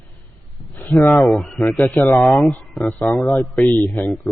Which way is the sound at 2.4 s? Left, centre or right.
Centre.